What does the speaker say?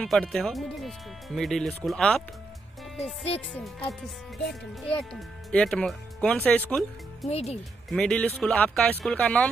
पढ़ते हो? Middle school. Middle school. आप? 6 8। 8 में। कौन से school? Middle. Middle school. आपका स्कूल का नाम?